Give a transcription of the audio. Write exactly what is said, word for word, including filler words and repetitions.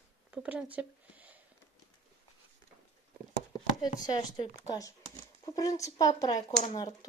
По принцип, ето сега ще ви покажа. По принцип пак прави корнарто.